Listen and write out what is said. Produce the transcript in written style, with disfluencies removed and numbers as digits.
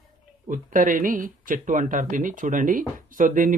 ఉత్తరేణి చెట్టు అంటారు దీన్ని. చూడండి. సో దీన్ని